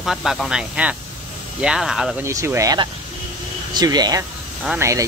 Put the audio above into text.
Hết ba con này ha. Giá thợ là coi như siêu rẻ đó, siêu rẻ. Đó, này là.